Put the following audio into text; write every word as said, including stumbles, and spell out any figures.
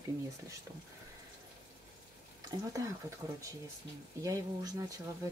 Если что. И вот так вот, короче, я с ним. Я его уже начала в